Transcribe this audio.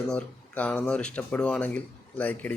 കാണുന്നവർ ഇഷ്ടപ്പെടുവാണെങ്കിൽ ലൈക്ക്.